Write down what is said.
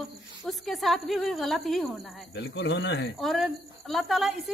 उसके साथ भी वही गलत ही होना है। बिल्कुल होना है। और अल्लाह ताला इसी।